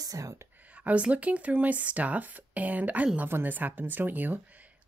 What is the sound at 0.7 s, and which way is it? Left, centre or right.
Speech, right.